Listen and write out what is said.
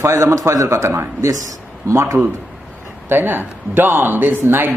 ফয়েজ আহমদ ফয়েজের কথা নয়, দিস মটলড, তাই না, ডন, this night.